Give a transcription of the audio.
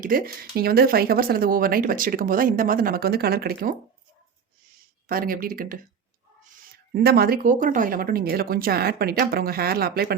நீங்கள் வந்து 5 ஹவர்ஸ் அல்லது ஓவர் நைட் வச்சு எடுக்கும்போது தான் இந்த மாதிரி நமக்கு வந்து கலர் கிடைக்கும். பாருங்கள் எப்படி இருக்குன்ட்டு. இந்த மாதிரி கோகோனட் ஆயிலை மட்டும் நீங்கள் இதில் கொஞ்சம் ஆட் பண்ணிவிட்டு அப்புறம் உங்கள் ஹேரில் அப்ளை பண்ணி.